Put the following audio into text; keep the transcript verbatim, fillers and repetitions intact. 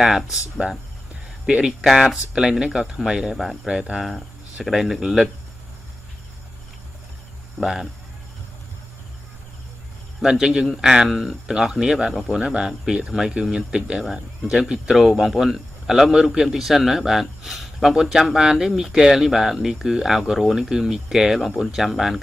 Regards បាទពាក្យ regards កន្លែងនេះក៏ថ្មីដែរបាទប្រែថាសេចក្តីនឹករលឹកបាទបាទអញ្ចឹងយើងអានទាំងអស់គ្នាបាទបងប្អូនណាបាទពាក្យថ្មីគឺមានតិចដែរបាទអញ្ចឹង Pedro បងប្អូនឥឡូវមើលរូបភាពបន្តិចសិនណាបាទបងប្អូនចាំបានទេមីកែលនេះបាទនេះគឺ Algaro នេះគឺមីកែលបងប្អូនចាំបាន។